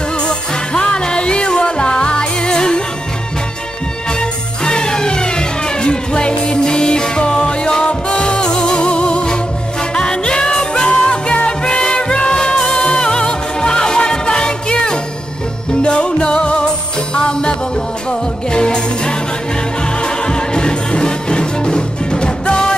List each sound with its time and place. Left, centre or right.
0.3 s music: centre
4.2 s music: centre